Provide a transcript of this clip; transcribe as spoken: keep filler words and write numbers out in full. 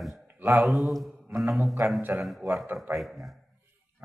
Lalu menemukan jalan keluar terbaiknya.